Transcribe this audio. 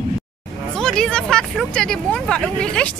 So, diese Fahrt Flug der Dämonen war irgendwie richtig.